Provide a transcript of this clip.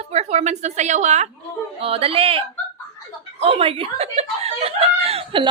Performance ng sayaw ha. Oh, dali. Oh my God. Hala.